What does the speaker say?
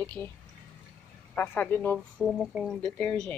Aqui passar de novo fumo com detergente.